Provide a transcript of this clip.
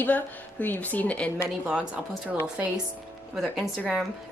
Eva, who you've seen in many vlogs. I'll post her little face with her Instagram.